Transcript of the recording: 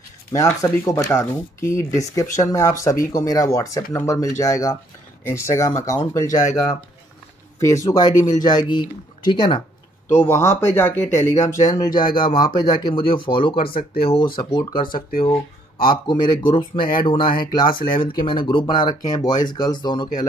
मैं आप सभी को बता दूं कि डिस्क्रिप्शन में आप सभी को मेरा व्हाट्सएप नंबर मिल जाएगा, इंस्टाग्राम अकाउंट मिल जाएगा, फेसबुक आईडी मिल जाएगी, ठीक है ना। तो वहाँ पे जाके टेलीग्राम चैनल मिल जाएगा, वहाँ पे जाके मुझे फॉलो कर सकते हो, सपोर्ट कर सकते हो। आपको मेरे ग्रुप्स में ऐड होना है, क्लास 11 के मैंने ग्रुप बना रखे हैं, बॉयज़ गर्ल्स दोनों के अलग।